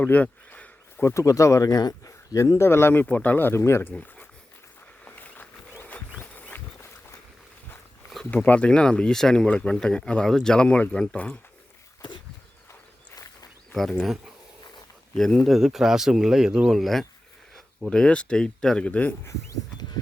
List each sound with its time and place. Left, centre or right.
0.0 s a sound: left
1.0 s speech: left
5.0 s a sound: left
8.4 s speech: centre
13.9 s speech: centre
15.1 s speech: centre
15.4 s speech: centre
17.9 s speech: centre
18.9 s speech: left